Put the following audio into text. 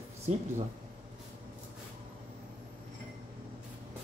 Simples, ó.